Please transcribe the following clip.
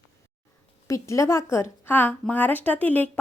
पिठलं भाकर हा महाराष्ट्रातील एक.